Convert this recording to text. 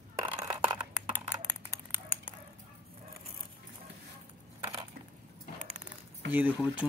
ये देखो बच्चों।